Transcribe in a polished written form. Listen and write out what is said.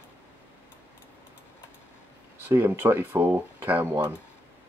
CM24 Cam 1.